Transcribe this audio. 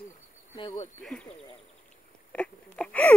Me golpeó este dedo.